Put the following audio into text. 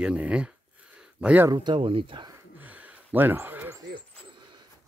Tiene, ¿eh? Vaya ruta bonita. Bueno.